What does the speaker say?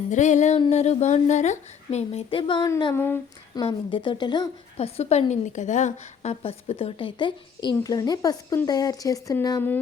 అందరూ ఎలా ఉన్నారు? బాగున్నారా? మేమైతే బాగున్నాము. మా మిద్దె తోటలో పసుపు పండింది కదా, ఆ పసుపు తోట అయితే ఇంట్లోనే పసుపును తయారు చేస్తున్నాము.